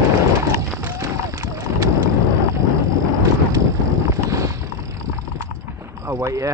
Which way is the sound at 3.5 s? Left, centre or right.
Right.